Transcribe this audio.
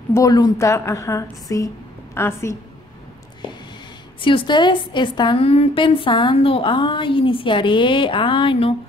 Voluntad, ajá, sí, así. Si ustedes están pensando, ay, iniciaré, ay, no.